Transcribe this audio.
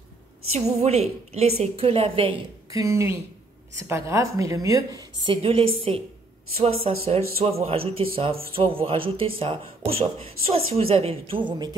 Si vous voulez laisser que la veille, qu'une nuit, c'est pas grave, mais le mieux, c'est de laisser soit ça seul, soit vous rajoutez ça, soit vous rajoutez ça, ou soit si vous avez le tout, vous mettez.